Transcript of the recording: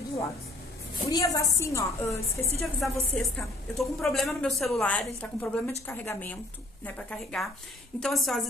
Dos lados. Gurias, assim, ó, esqueci de avisar vocês, tá? Eu tô com um problema no meu celular, ele tá com problema de carregamento, né, pra carregar. Então, assim, ó, às